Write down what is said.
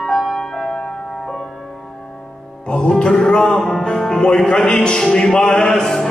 По утрам мой комичный маэстро.